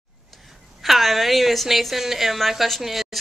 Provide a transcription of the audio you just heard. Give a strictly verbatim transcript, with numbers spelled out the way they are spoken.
Hi, my name is Nathan, and my question is,